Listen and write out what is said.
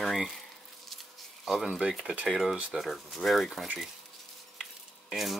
Oven-baked potatoes that are very crunchy. In